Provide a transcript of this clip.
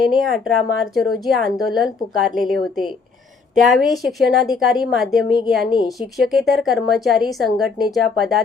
18 मार्च रोजी आंदोलन पुकारलेले होते. त्यावेळी शिक्षणाधिकारी माध्यमिक यांनी शिक्षकेतर कर्मचारी संघटनेच्या.